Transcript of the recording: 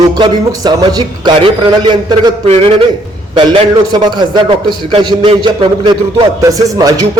लोकाभिमुख सामाजिक कार्यप्रणाली अंतर्गत प्रेरणेने कल्याण लोकसभा खासदार डॉक्टर श्रीकांत शिंदे यांच्या प्रमुख नेतृत्वात तसेच माजी